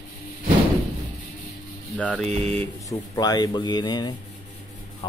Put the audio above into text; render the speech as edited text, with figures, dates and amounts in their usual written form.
Dari supply begini nih.